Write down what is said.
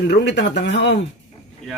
Cenderung di tengah-tengah, Om. Ya.